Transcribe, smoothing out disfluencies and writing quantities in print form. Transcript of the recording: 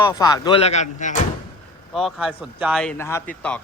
ฝากด้วยแล้วกันนะครับ ก็ใครสนใจนะฮะติดต่อ